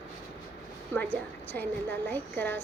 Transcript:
माझ्या चॅनलला लाईक करा.